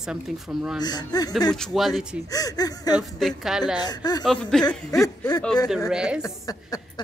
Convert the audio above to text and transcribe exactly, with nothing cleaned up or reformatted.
Something from Rwanda. The mutuality of the color, of the of the race.